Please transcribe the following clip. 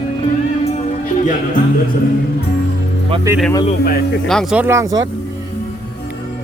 อย่าน้ำมันเบิดซะ บอติดให้มันลูกไป ลองสดลองสด